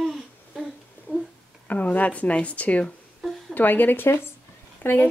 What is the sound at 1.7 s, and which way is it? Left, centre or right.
Speech, left.